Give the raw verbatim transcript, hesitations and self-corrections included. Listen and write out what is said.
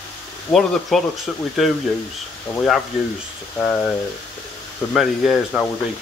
One of the products that we do use, and we have used uh, for many years now, we've been